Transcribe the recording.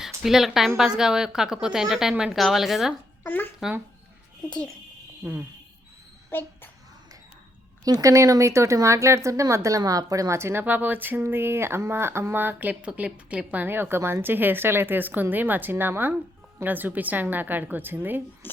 పిల్లలకు time pass కాకపోతే entertainment కావాలి కదా. ఇంకా నేను మీతోటి మాట్లాడుతుంటే మధ్యలో అప్పుడే మా చిన్న పాప వచ్చింది. అమ్మ అమ్మ clip clip clip అని ఒక మంచి హెయిర్ స్టైల్ అయితే వేసుకుంది మా చిన్నమ్మ. ఇంకా చూపించడానికి నా కాడికి వచ్చింది.